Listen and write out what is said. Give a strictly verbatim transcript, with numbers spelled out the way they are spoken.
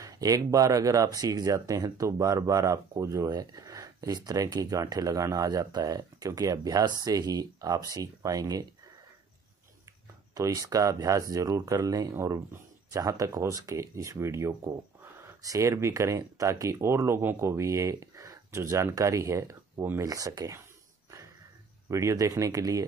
एक बार अगर आप सीख जाते हैं तो बार बार आपको जो है इस तरह की गांठें लगाना आ जाता है, क्योंकि अभ्यास से ही आप सीख पाएंगे। तो इसका अभ्यास ज़रूर कर लें और जहाँ तक हो सके इस वीडियो को शेयर भी करें ताकि और लोगों को भी ये जो जानकारी है वो मिल सके। वीडियो देखने के लिए।